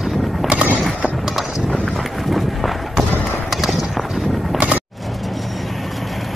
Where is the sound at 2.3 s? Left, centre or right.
Centre.